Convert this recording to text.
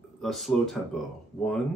A slow tempo. 1,